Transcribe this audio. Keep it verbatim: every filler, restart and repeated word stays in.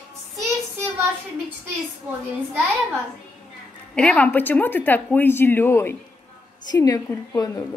Все-все ваши мечты исполнились, да, Реван? Реван, почему ты такой злой? Sənə qurban olum.